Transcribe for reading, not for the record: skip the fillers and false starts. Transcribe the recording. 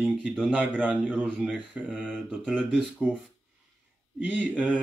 Linki do nagrań różnych, do teledysków i